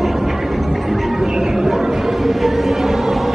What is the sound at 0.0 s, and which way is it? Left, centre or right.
Chatter, centre.